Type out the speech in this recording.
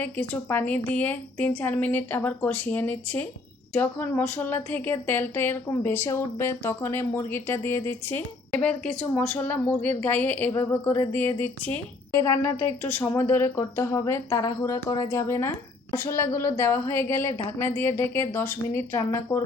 কিছু পানি দিয়ে 3-4 মিনিট আবার কষিয়ে নিচ্ছি। যখন মশলা থেকে তেলটা এরকম ভেসে উঠবে তখন এই মুরগিটা দিয়ে দিচ্ছি। এবার কিছু মশলা মুরগির গায়ে এভাবে করে দিয়ে দিচ্ছি। এই রান্নাটা একটু সময় ধরে করতে হবে, তাড়াহুড়া করা যাবে না। মশলাগুলো দেওয়া হয়ে গেলে ঢাকনা দিয়ে ঢেকে 10 মিনিট রান্না করব।